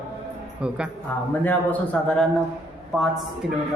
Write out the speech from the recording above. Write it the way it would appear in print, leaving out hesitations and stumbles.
हो का? हा, मंदिरापासून साधारण 5 किलोमीटर.